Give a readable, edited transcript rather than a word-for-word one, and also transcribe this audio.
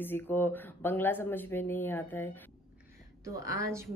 किसी को बंगला समझ में नहीं आता है। तो आज।